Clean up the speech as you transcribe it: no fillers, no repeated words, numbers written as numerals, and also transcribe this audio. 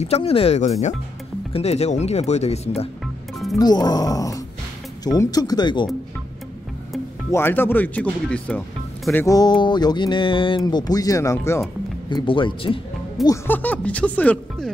입장료 내야 되거든요. 근데 제가 온 김에 보여드리겠습니다. 우와, 저 엄청 크다 이거. 와, 알다브라 육지거북이도 있어요. 그리고 여기는 뭐 보이지는 않고요. 여기 뭐가 있지? 우와, 미쳤어요 여러분들.